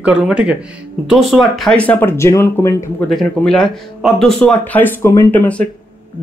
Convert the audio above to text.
कर लूंगा, ठीक है। 228 यहाँ पर जेन्युइन कमेंट हमको देखने को मिला है। अब 228 कमेंट में से